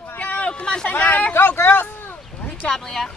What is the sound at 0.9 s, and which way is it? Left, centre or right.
Speech, left.